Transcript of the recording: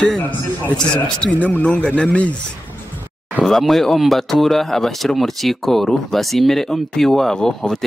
Ekizibu kitwine munonga n'amaizi. Bamwe omu batuura abahikire omu rukiiko oru basiimire MP waabo.